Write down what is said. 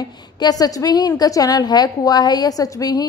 क्या सच में ही इनका चैनल हैक हुआ है या सच में ही।